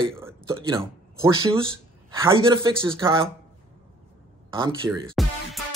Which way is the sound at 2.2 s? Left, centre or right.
Centre.